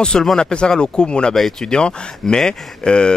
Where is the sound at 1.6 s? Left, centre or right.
Left.